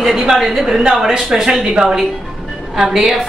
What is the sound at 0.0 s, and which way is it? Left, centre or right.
A woman's voice, centre.